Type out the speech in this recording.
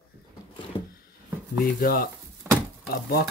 We got a box.